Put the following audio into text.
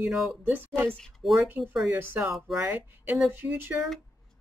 This is working for yourself, right? In the future,